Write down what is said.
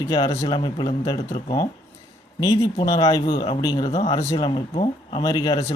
அரசியலமைப்பிலிருந்து எடுத்திருக்கோம். நீதி புனராய்வு அப்படிங்கிறதும் அரசியலமைப்பும் அமெரிக்க அரசியல்.